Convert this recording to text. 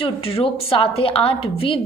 રોપ સાથે 8 વી.